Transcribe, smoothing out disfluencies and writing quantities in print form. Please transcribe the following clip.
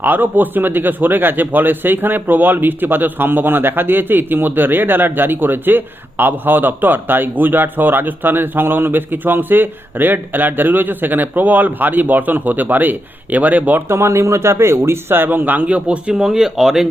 আরও পশ্চিমের দিকে সরে গেছে, ফলে সেইখানে প্রবল বৃষ্টিপাতের সম্ভাবনা দেখা দিয়েছে। ইতিমধ্যে রেড অ্যালার্ট জারি করেছে আবহাওয়া দপ্তর। তাই গুজরাট সহ রাজস্থানের সংলগ্ন বেশ কিছু অংশে রেড অ্যালার্ট জারি রয়েছে, সেখানে প্রবল ভারী বর্ষণ হতে পারে। এবারে বর্তমান নিম্নচাপে উড়িষ্যা এবং গাঙ্গেয় পশ্চিমবঙ্গে অরেঞ্জ